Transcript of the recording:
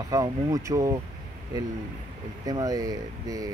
Trabajado mucho el tema de